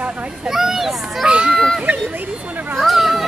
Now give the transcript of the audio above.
Hey, you ladies want to ride?